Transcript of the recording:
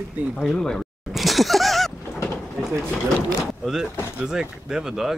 Oh, you look like a Oh, they have a dog.